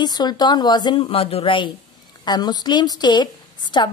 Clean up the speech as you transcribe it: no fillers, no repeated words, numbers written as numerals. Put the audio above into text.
Sultan was in Madurai, a Muslim state.